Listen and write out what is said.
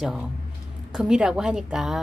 금이라고 하니까.